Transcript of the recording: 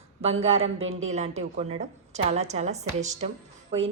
బంగారం, వెండి ఇలాంటివి కొనడం చాలా చాలా శ్రేష్టం. పోయిన.